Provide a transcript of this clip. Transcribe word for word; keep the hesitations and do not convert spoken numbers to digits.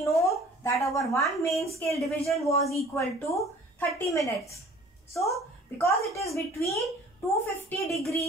Know that our one main scale division was equal to thirty minutes. So because it is between two hundred fifty degree.